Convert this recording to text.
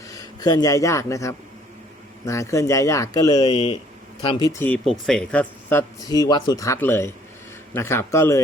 เคลื่อนย้ายยากนะครับ นะเคลื่อนย้ายยากก็เลยทำพิธีปลุกเสก ที่วัดสุทัศน์เลย นะครับ ก็เลย